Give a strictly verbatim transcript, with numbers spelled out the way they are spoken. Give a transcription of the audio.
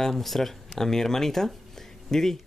A mostrar a mi hermanita, Didi.